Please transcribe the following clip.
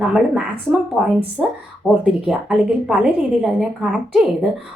നമ്മൾ maximum points ഓർത്തിരിക്കുക, അല്ലെങ്കിൽ പല രീതിയിൽ അതിനെ കണക്ട് ചെയ്ത്.